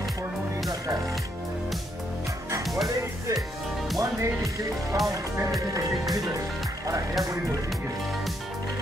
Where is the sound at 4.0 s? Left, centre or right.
Right.